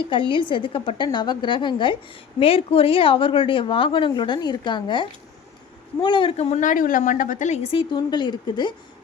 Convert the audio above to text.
கல்லில் செதுக்கப்பட்ட நவக்கிரகங்கள் மேற்கூரையில் அவர்களுடைய வாகனங்களுடன் இருக்காங்க. மூலவருக்கு முன்னாடி உள்ள மண்டபத்தில் இசை தூண்கள் இருக்குது.